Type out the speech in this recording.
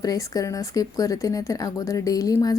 Press करणं skip करते, नाही तर अगोदर डेली माझं.